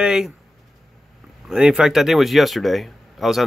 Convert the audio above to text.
In fact, that day was yesterday. I was on